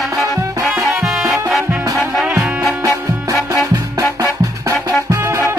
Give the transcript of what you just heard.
(no speech)